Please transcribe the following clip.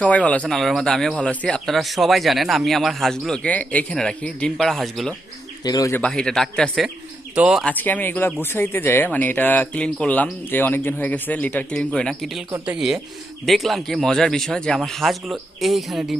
সবাই ভালো আছেন, আল্লাহর রহমতে আমিও ভালো আছি। আপনারা সবাই জানেন আমি আমার হাঁসগুলোকে এইখানে রাখি, ডিম পাড়া হাঁসগুলো, যেগুলো ওই যে বাহিরে ডাকতে আছে। তো আজকে আমি এগুলো গুছাইতে যাই, মানে এটা ক্লিন করলাম, যে অনেকদিন হয়ে গেছে লিটার ক্লিন করি না। ক্লিন করতে গিয়ে দেখলাম কি মজার বিষয় যে আমার হাঁসগুলো এইখানে ডিম।